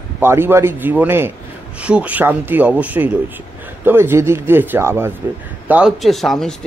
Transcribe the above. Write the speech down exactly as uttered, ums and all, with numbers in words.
পারিবারিক জীবনে সুখ শান্তি অবশ্যই রয়েছে, তবে যেদিক দিয়ে চাপ আসবে তা হচ্ছে স্বামী স্ত্রী।